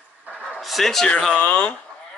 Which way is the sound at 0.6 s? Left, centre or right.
Centre.